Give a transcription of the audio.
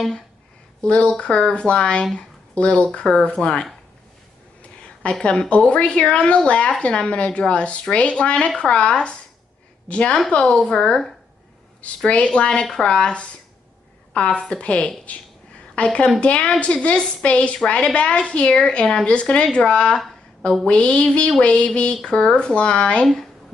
Little curved line, little curved line. I come over here on the left and I'm going to draw a straight line across, jump over, straight line across, off the page. I come down to this space right about here and I'm just going to draw a wavy, wavy curved line.